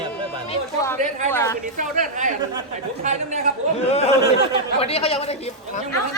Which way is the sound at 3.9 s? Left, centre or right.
Centre.